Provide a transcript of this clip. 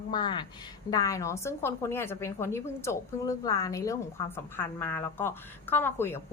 มาก ๆ ได้เนาะซึ่งคนคนนี้อาจจะเป็นคนที่เพิ่งจบเพิ่งเลิกลาในเรื่องของความสัมพันธ์มา แล้วก็เข้ามาคุยกับ